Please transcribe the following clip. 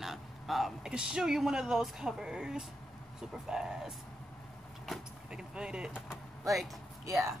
I can show you one of those covers super fast if I can find it. Like, yeah.